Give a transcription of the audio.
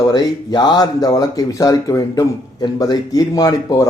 யார் இந்த வழக்கை விசாரிக்க வேண்டும் என்பதை தீர்மானிப்பவர்.